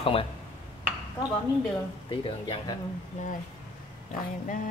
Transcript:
Không ạ? Có bỏ miếng đường. Tí đường dằn hả? Ừ, rồi. Rồi.